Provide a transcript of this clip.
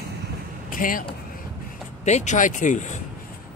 Can't they try to